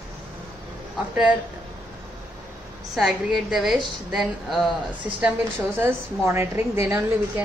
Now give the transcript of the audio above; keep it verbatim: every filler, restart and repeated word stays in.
After segregate the waste, then uh, system will shows us monitoring, then only we can.